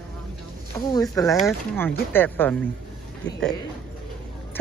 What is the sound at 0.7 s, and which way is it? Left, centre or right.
Speech, centre.